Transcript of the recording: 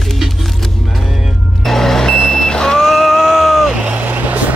Oh!